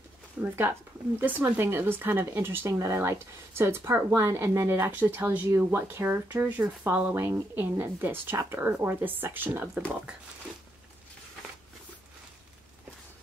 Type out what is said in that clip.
And we've got this one thing that was kind of interesting that I liked. So it's part one, and then it actually tells you what characters you're following in this chapter or this section of the book.